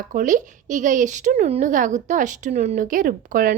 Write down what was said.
ಹಾಕೊಳ್ಳಿ. ಈಗ ಎಷ್ಟು ನುಣ್ಣಗಾಗುತ್ತೋ ಅಷ್ಟು ನುಣ್ಣಗೆ ರುಬ್ಕೊಳ್ಳೋಣ.